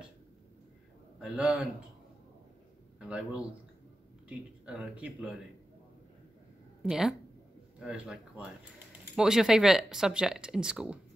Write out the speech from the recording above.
I learned, and I will teach and I keep learning. Yeah. I was like quiet. What was your favourite subject in school?